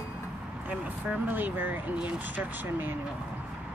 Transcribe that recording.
I'm a firm believer in the instruction manual.